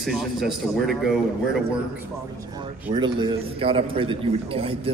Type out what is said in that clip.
Decisions as to where to go and where to work, where to live. God, I pray that you would guide them.